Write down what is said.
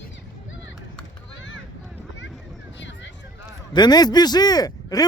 Денис, біжи!